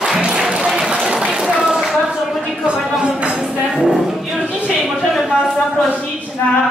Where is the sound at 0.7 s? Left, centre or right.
Centre.